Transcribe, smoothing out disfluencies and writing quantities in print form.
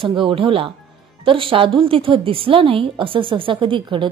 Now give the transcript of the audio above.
ओढवला तर शार्दूल तिथं दिसला नाही असं सहसा कधी घडत.